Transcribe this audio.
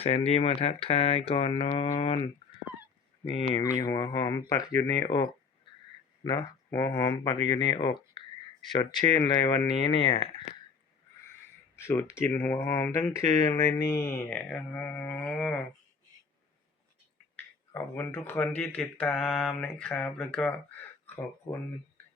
แสนดีมาทักทายก่อนนอน นี่มีหัวหอมปักอยู่ในอก เนาะหัวหอมปักอยู่ในอก สดชื่นเลยวันนี้เนี่ย สูตรกินหัวหอมทั้งคืนเลยนี่อ๋อ ขอบคุณทุกคนที่ติดตามนะครับ แล้วก็ขอบคุณ